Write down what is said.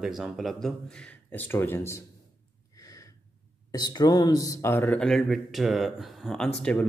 The example of the estrogens. Estrones are a little bit unstable.